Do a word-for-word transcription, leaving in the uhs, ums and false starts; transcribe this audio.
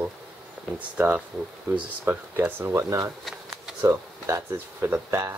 And stuff, who's a special guest and whatnot. So that's it for the back.